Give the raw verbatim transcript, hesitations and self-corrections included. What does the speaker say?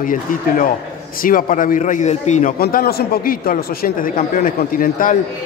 Y el título se iba para Virrey del Pino. Contanos un poquito a los oyentes de Campeones Continental.